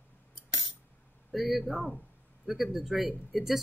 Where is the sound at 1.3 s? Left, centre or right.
Centre.